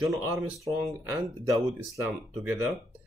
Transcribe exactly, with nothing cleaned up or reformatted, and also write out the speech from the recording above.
John Armstrong and Dawood Islam together.